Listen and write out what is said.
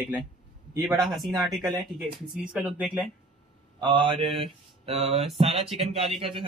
देख लें, ये बड़ा हसीन आर्टिकल है, ठीक है। इसकी स्लीव्स का लुक देख लें और सारा चिकनकारी का जो है।